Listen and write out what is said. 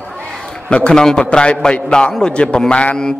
នៅក្នុងបត្រៃបិដកដូចជាប្រមាណ